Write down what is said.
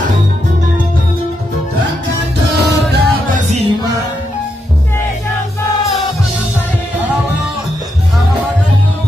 Tankanto Dabasima.